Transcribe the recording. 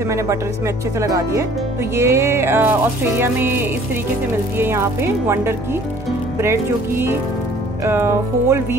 मैंने बटर इसमें अच्छे से लगा दिया है। तो ये ऑस्ट्रेलिया में इस तरीके से मिलती है यहाँ पे वंडर की ब्रेड, जो कि होल।